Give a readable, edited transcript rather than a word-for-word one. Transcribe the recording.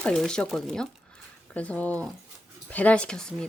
아까 10시였거든요. 그래서 배달시켰습니다.